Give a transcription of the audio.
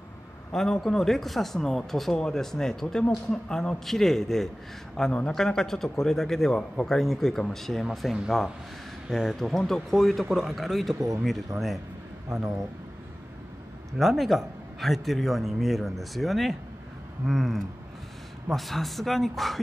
このレクサスの塗装はですね、とても綺麗で、なかなかちょっとこれだけでは分かりにくいかもしれませんが、本当こういうところ、明るいところを見るとね、ラメが入ってるように見えるんですよね。うん。まあ、さすがにこう